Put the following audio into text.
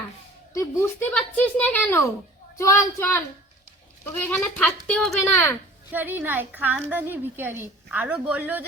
তুই বুঝতে পারছিস না কেন? চল চল, তোকে এখানে থাকতে হবে না। ভিখারি নয়, খানদানি ভিখারি। আরো বললো যে।